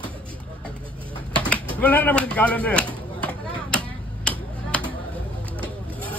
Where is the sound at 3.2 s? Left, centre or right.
Centre.